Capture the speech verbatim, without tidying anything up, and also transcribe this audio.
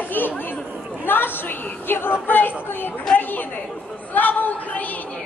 Гідність нашої європейської країни. Слава Україні!